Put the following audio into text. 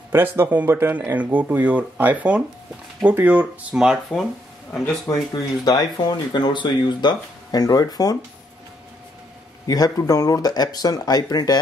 Press the home button and go to your iPhone. Go to your smartphone. I'm just going to use the iPhone. You can also use the Android phone. You have to download the Epson iPrint